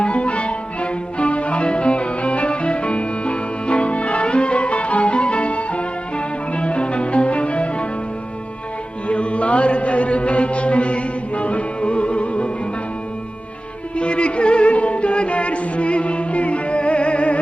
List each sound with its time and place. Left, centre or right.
0.0 s music: left
9.0 s music: left
13.9 s music: left